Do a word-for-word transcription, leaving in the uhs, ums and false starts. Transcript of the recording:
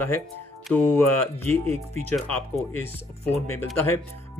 है। तो ये एक फीचर आपको इस फोन में मिलता है।